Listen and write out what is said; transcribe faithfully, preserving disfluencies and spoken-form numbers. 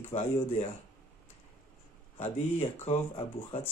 כבר יודע. רבי יעקב אבוחצירא.